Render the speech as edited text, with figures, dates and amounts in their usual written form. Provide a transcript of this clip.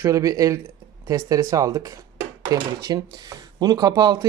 Şöyle bir el testeresi aldık demir için. Bunu kapı altı.